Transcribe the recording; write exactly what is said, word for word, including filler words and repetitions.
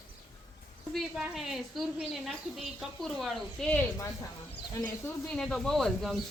સુરભી પાસે સુરભીને નાખી દઈ કપૂર વાળું તેલ માથામાં, અને સુરભીને તો બહુ જ ગમશે.